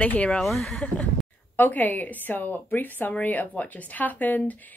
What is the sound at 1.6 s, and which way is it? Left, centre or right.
A woman's voice, left.